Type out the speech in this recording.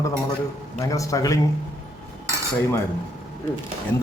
നമ്മളൊരു ഭയങ്കര സ്ട്രഗിളിങ് ടൈമായിരുന്നു. എന്ത്.